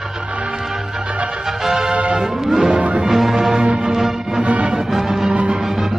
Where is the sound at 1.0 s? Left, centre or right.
Right.